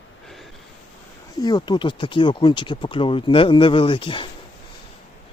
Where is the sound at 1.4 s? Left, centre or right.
Centre.